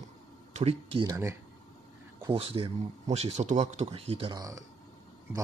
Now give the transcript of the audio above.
トリッキーなね、コースでもし外枠とか引いたら、